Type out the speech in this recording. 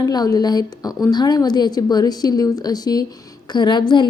लावलेले आहेत. उन्हाळ्यामध्ये याची बरीचशी लीव्ज अशी खराब झाली.